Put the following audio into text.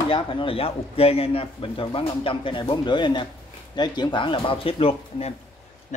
Giá phải nói là giá ok nha anh em. Bình thường bán 500, cây này 450 anh em. Đấy, chuyển khoản là bao ship luôn anh em.